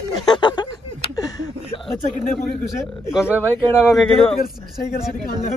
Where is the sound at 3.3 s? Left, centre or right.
Centre.